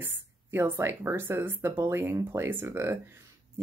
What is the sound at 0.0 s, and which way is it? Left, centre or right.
A woman's voice, right.